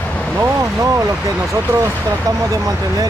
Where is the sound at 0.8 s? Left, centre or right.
Right.